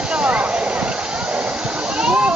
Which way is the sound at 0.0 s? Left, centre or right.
Right.